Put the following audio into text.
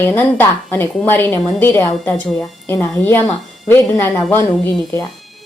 અનંતા અને કુમારીને મંદિરે આવતા જોયા. એના હૈયામાં વેદનાના વન ઉગી નીકળ્યા.